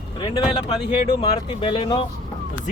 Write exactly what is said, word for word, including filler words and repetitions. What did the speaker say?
రెండు వేల పదిహేడు మారుతి బెలెనో.